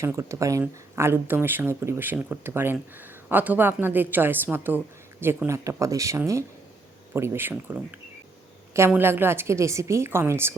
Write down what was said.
করতে পারেন, আলুর দমের সঙ্গে পরিবেশন করতে পারেন, অথবা আপনাদের চয়েস মতো যে কোনো একটা পদের সঙ্গে পরিবেশন করুন। কেমন লাগলো আজকের রেসিপি কমেন্টস।